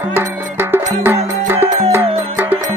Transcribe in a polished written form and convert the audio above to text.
(no speech)